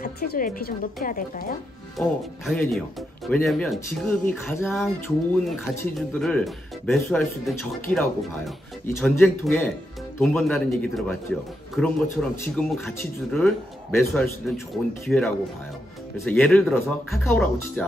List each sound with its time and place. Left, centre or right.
0.0 s speech: left
2.0 s speech: centre
16.3 s speech: centre